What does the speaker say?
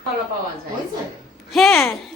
হ্যাঁ।